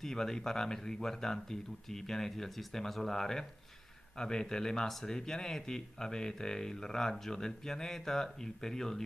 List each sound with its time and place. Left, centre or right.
0.0 s speech: centre